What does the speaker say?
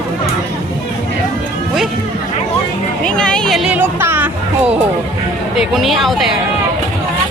อุ้ย นี่ไงเยลลี่ลูกตา โอ้โห เด็กคนนี้เอาแต่